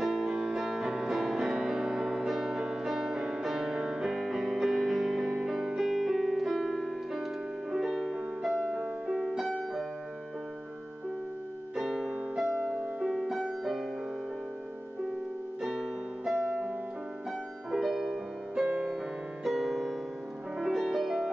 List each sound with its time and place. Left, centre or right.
0.0 s music: centre
3.2 s music: centre
11.7 s music: centre
16.3 s music: centre